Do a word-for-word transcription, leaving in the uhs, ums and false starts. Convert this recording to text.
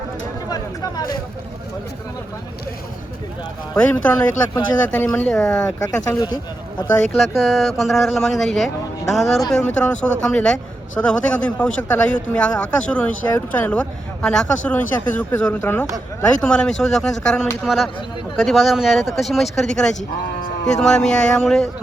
पहिले मित्रांनो, एक लाख पंचवीस हजार त्यांनी म्हणले, अं, काकांनी सांगली होती. आता एक लाख अं, पंधरा हजाराला मागणी झालेली आहे. दहा हजार रुपये मित्रांनो सौदा थांबलेला आहे. सौदा होते का तुम्ही पाहू शकता लाईव्ह तुम्ही आ- आकाश सूर्यवंशी या यूट्यूब चॅनलवर आणि आकाश सूर्यवंशी या फेसबुक पेजवर. मित्रांनो, लाईव्ह तुम्हाला मी सौदा दाखवण्याचं कारण म्हणजे तुम्हाला कधी बाजारामध्ये आले तर कशी म्हैस खरेदी करायची ते तुम्हाला मी या- यामुळे.